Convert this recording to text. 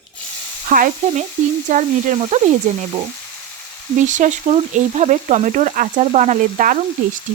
High ফ্লেমে 3-4 মিনিটের মতো ভেজে নেব। বিশ্বাস করুন, এইভাবে টমেটোর আচার বানালে দারুণ টেস্টি।